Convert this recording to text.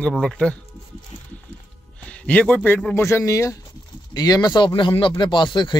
का प्रोडक्ट है। ये कोई पेड प्रमोशन नहीं है, ये मैं सब अपने हमने अपने पास से।